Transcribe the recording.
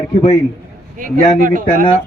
लाडकी बहीण या निमित्तानं.